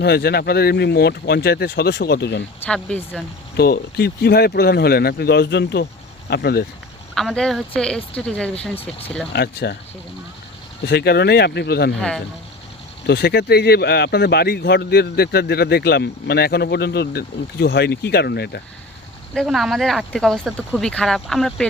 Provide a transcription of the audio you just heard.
হয়েছেন, আপনাদের এমনি মোট পঞ্চায়েতের সদস্য কতজন? 26 জন। তো কিভাবে প্রধান হলেন আপনি? 10 জন তো আপনাদের। আমাদের হচ্ছে ST reservation seat ছিল। আচ্ছা, সেই জন্য। তো সেই কারণেই আপনি প্রধান হয়েছেন। হ্যাঁ। তো সেক্ষেত্রে এই যে আপনাদের বাড়ি ঘর যেটা দেখলাম, মানে এখনো পর্যন্ত কিছু হয়নি, কি কারণে এটা? দেখুন, আমাদের আর্থিক অবস্থা তো খুবই খারাপ, আমরা।